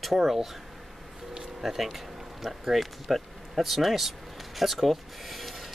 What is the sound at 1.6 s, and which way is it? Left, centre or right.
Speech, centre.